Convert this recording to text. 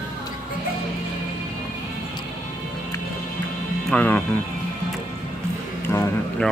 I know. Yeah.